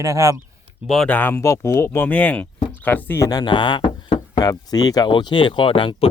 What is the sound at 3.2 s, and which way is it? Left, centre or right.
Speech, left.